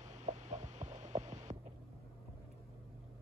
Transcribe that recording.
(no speech)